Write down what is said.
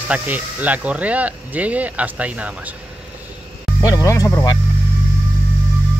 Hasta que la correa llegue hasta ahí nada más. Bueno, pues vamos a probar.